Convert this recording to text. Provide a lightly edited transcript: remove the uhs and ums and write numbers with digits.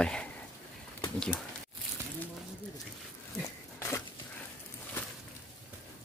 Thank you.